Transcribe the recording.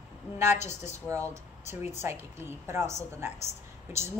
Not just this world to read psychically, but also the next, which is